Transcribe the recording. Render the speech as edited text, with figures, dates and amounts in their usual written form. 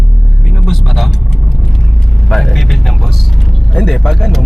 Binubus ba to? Nagbibuild ng bus? Hindi, pag ano,